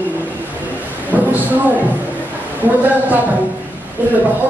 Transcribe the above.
بأسلوبي، وده طبعي اللي بحط.